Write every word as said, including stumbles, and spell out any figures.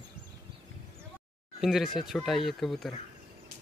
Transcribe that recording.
पिंजरे से छूटा ये कबूतर।